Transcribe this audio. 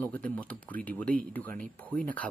Logote modot kuri dibo dei, etu karne bhoi nakhabi.